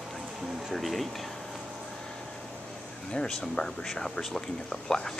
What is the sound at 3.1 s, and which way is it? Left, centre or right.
Speech, centre.